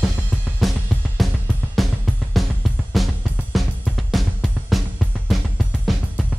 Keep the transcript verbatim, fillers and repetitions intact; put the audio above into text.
(no speech)